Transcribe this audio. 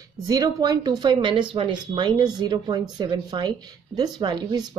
0.25 minus 1 is minus 0.75. This value is